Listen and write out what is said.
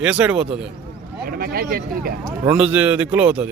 ఏ side పోతుంది? రెండు దిక్కులు అవుతుంది.